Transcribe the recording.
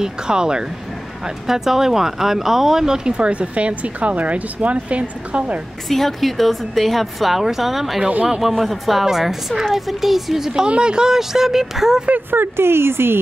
Collar. That's all I want. All I'm looking for is a fancy collar. I just want a fancy collar. See how cute those, they have flowers on them? I don't want one with a flower. Wasn't this alive when Daisy was a baby? Oh my gosh, that'd be perfect for Daisy.